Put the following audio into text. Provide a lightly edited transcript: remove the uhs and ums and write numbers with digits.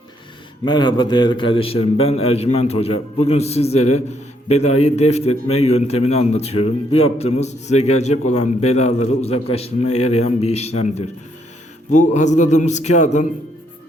Merhaba değerli kardeşlerim, ben Ercüment Hoca. Bugün sizlere belayı defnetme yöntemini anlatıyorum. Bu yaptığımız size gelecek olan belaları uzaklaştırmaya yarayan bir işlemdir. Bu hazırladığımız kağıdın